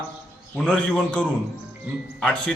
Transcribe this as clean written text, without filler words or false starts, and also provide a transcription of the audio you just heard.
पुनर्जीवन करून 800.